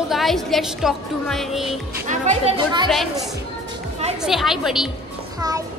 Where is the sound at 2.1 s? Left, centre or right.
Centre.